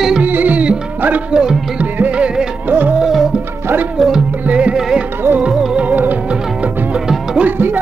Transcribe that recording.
۾ هر ڪو کلي ٿو، هر ڪو کلي ٿو. خوشيءَ.